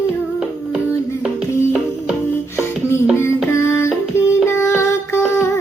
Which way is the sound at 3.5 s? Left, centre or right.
Left.